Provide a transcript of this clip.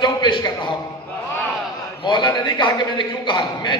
पेश कर रहा हूं। मौला ने नहीं कहा कि मैंने क्यों कहा, मैं।